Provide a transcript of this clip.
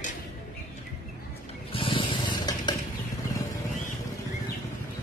(no speech)